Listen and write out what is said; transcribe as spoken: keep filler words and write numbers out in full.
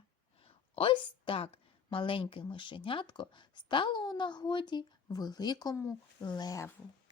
Ось так маленьке мишенятко стало у нагоді великому леву.